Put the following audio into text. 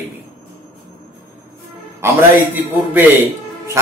আমরা ইতিপূর্বে।